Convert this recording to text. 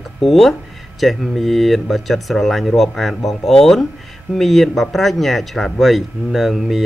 ខ្ពស់ ចេះមានបើចិត្តស្រឡាញ់រាប់អានបងប្អូន មានបើប្រាជ្ញាឆ្លាតវៃ និងមាន។